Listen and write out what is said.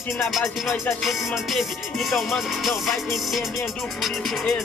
Que na base nós já sempre manteve. Então, mano, não vai entendendo, por isso.